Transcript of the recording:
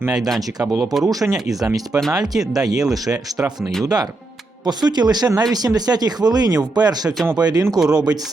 Майданчика було порушення, і замість пенальті дає лише штрафний удар. По суті, лише на 80-й хвилині вперше в цьому поєдинку робить.